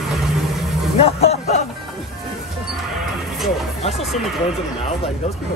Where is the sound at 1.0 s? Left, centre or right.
Left.